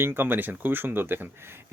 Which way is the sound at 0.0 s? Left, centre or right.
Right.